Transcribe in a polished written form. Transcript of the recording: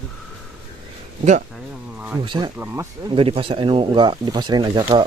Enggak. Saya yang malah Saya lemes. Enggak dipasar, enggak dipasarin aja ke.